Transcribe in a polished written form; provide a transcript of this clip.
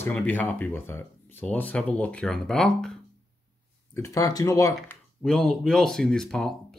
Gonna be happy with it. So let's have a look here on the back. In fact, you know what? We all seen these.